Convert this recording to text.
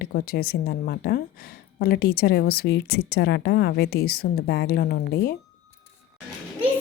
ఇంటికి వచ్చేసింది అనమాట. వాళ్ళ టీచర్ ఏవో స్వీట్స్ ఇచ్చారట, అవే తీస్తుంది బ్యాగ్లో నుండి.